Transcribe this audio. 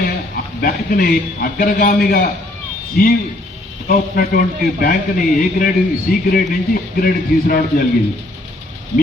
ఆ బ్యాంక్ని అగ్రగామిగా సి ఉన్నటువంటి బ్యాంక్ని A grade, C grade నుంచి ఏ గ్రేడ్ తీసుకురావడం జరిగింది.